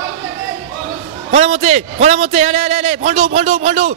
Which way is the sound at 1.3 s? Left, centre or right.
Right.